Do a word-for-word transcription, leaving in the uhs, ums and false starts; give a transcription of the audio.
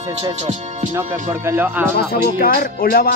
Es eso, sino que porque lo ama. ¿La vas a bocar o la vas